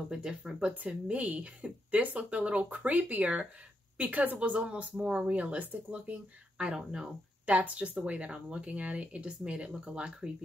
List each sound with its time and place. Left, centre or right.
0.1 s speech: centre
0.7 s a woman's voice: right
4.6 s speech: right
6.6 s speech: centre